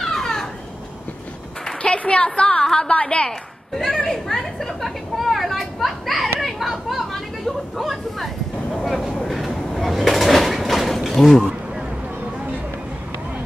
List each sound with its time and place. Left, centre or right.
0.0 s a sound: centre
1.8 s a woman's voice: left
2.6 s a woman's voice: centre
2.9 s a woman's voice: left
3.3 s a woman's voice: centre
9.3 s a sound: centre